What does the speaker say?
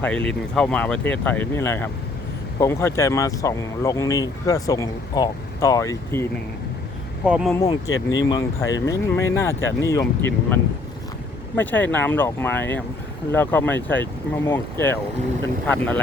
ไพลินเข้ามาประเทศไทยนี่แหละครับ ผมเข้าใจมาส่งลงนี่เพื่อส่งออกต่ออีกทีหนึ่ง เพราะมะม่วงเกล็ดนี้เมืองไทยไม่น่าจะนิยมกินมัน ไม่ใช่น้ำดอกไม้ครับแล้วก็ไม่ใช่มะม่วงแก้วมันเป็นพันธุ์อะไร